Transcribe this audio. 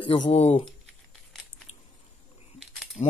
Eu vou